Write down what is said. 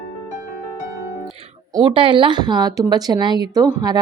ಊಟ ಎಲ್ಲ ತುಂಬ ಚೆನ್ನಾಗಿತ್ತು.